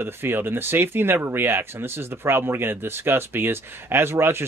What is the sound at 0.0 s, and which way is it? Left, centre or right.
Speech, right.